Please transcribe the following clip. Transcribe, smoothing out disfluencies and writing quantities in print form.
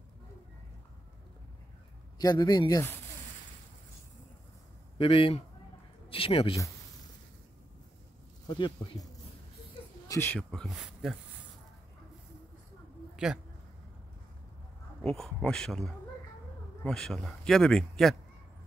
Gel bebeğim gel. Bebeğim. Çiş mi yapacaksın? Hadi yap bakayım. Çiş yap bakalım. Gel. Gel. Oh maşallah. Maşallah. Gel bebeğim gel.